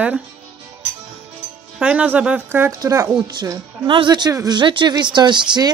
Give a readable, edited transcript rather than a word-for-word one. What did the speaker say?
Fajna zabawka, która uczy. No w rzeczywistości.